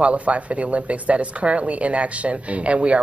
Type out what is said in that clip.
Qualify for the Olympics. That is currently in action, and we are